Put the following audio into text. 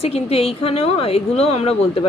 কিন্তু এইখানেও এগুলোও আমরা বলতে পারি।